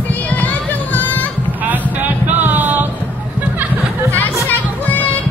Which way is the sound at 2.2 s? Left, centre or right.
Right.